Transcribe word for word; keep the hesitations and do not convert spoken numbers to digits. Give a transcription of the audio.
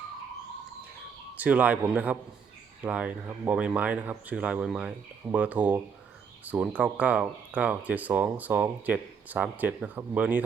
ชื่อไลน์ผมนะครับ ไลน์นะครับบอใบไม้นะครับ ชื่อไลน์บอใบไม้ เบอร์โทร ศูนย์ เก้า เก้า เก้า เจ็ด สอง สอง เจ็ด สาม เจ็ด นะครับ เบอร์นี้